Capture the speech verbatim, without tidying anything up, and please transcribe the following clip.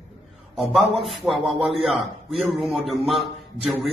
Ɔbaa warefo a wawale a woyɛ role model ma generation.